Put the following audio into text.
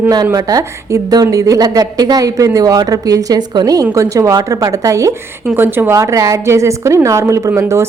అనమాట. ఇద్దండి, ఇది ఇలా గట్టిగా అయిపోయింది. వాటర్ పీల్ చేసుకొని ఇంకొంచెం వాటర్ పడతాయి, ఇంకొంచెం వాటర్ యాడ్ చేసేసుకొని నార్మల్ ఇప్పుడు మనం దోశ.